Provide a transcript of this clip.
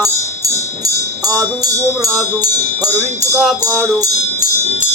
ఆదు రాజు కరుణించు కాపాడు.